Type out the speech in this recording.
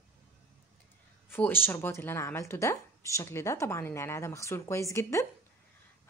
فوق الشربات اللي أنا عملته ده بالشكل ده. طبعا النعناع ده مغسول كويس جدا.